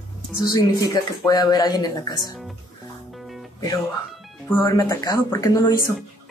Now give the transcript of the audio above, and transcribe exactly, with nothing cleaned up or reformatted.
Eso significa que puede haber alguien en la casa. Pero pudo haberme atacado, ¿por qué no lo hizo?